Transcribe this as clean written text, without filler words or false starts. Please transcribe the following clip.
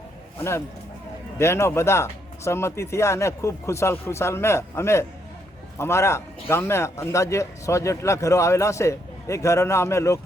અને બહેનો બધા સહમતિ થયા અને ખૂબ ખુશાલ ખુશાલ અમે અમારા ગામમાં અંદાજે 100 જેટલા ઘરો આવેલા છે. એ ઘરોના અમે લોક.